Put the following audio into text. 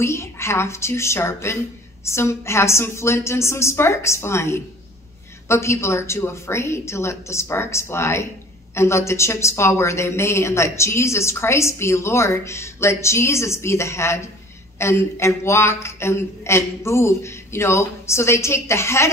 We have to sharpen some, have some flint and some sparks flying. But people are too afraid to let the sparks fly and let the chips fall where they may and let Jesus Christ be Lord. Let Jesus be the head and walk and move, you know. So they take the head.